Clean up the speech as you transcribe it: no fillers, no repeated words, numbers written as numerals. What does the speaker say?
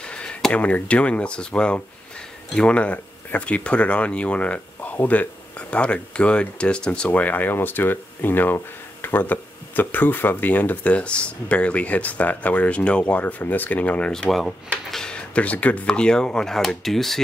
And when you're doing this as well, you want to, after you put it on, you want to hold it about a good distance away. I almost do it, you know, to where the poof of the end of this barely hits that. That way there's no water from this getting on it as well. There's a good video on how to do